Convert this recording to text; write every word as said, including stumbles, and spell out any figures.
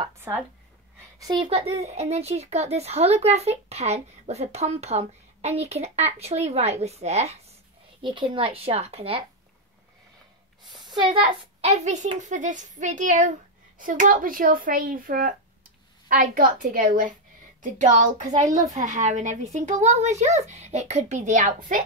On. So you've got this, and then she's got this holographic pen with a pom-pom, and you can actually write with this. You can like sharpen it. So that's everything for this video. So what was your favourite? I got to go with the doll because I love her hair and everything. But what was yours? It could be the outfit.